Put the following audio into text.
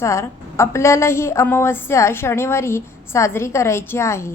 आपल्याला ही अमावस्या शनिवारी साजरी करायची आहे.